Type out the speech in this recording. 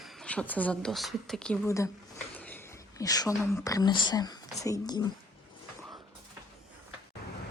Що це за досвід такий буде? І що нам принесе цей дім?